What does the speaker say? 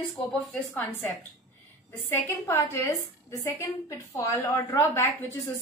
Scope of this concept. The second part is the second pitfall or drawback which is